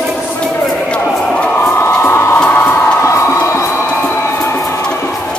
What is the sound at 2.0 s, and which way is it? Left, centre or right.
Crowd, left.